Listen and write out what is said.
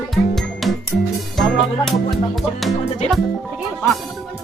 Sino?